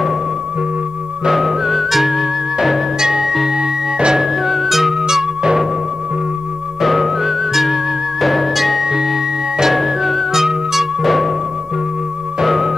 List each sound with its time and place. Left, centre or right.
1.2 s music: centre
5.0 s music: centre
6.8 s music: centre
12.4 s music: centre